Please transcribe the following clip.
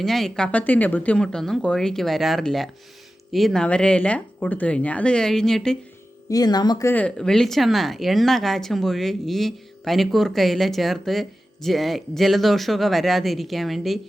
കഴിഞ്ഞാൽ ഈ കഫത്തിൻ്റെ ബുദ്ധിമുട്ടൊന്നും കോഴിക്ക് വരാറില്ല ഈ നവരയില കൊടുത്തു കഴിഞ്ഞാൽ. അത് കഴിഞ്ഞിട്ട് ഈ നമുക്ക് വെളിച്ചെണ്ണ എണ്ണ കാച്ചുമ്പോൾ ഈ പനിക്കൂർക്ക ഇല ചേർത്ത് ജലദോഷമൊക്കെ വരാതിരിക്കാൻ വേണ്ടി.